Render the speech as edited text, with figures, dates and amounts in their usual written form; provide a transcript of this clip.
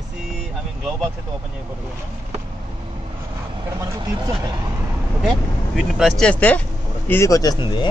I mean glove box అయితే open చేయబోతున్నాం. ఇక్కడ మనకు క్లిప్స్ ఉంటాయి. ఓకే, వీటిని ప్రెస్ చేస్తే ఈజీగా వచ్చేస్తుంది.